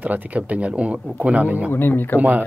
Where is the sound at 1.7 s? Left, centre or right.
Left.